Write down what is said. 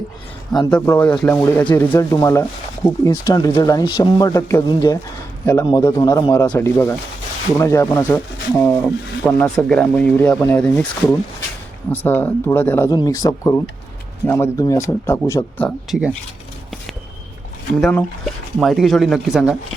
आंतरप्रवाही असल्यामुळे याचे रिझल्ट तुम्हाला खूप इन्स्टंट रिझल्ट आणि 100% अजून जे आहे याला मदत होणार मरासाठी. बघा, पूर्ण जे आपण असं 50 ग्रॅम युरिया आपण यामध्ये मिक्स करून असा थोडा त्याला अजून मिक्सअप करून यामध्ये तुम्ही असं टाकू शकता. ठीक आहे मित्रांनो, माहिती कशी वाटली नक्की सांगा.